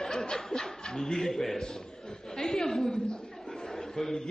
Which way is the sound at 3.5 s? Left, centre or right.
Centre.